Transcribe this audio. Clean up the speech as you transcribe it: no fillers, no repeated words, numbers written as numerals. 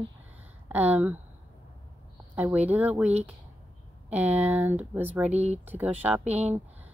I waited a week and was ready to go shopping.